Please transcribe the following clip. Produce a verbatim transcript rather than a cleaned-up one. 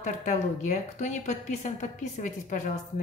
Тортология. Кто не подписан, подписывайтесь, пожалуйста, на